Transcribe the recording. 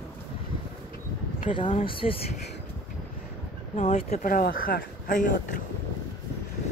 Pero no sé si... No, este para bajar. Hay otro.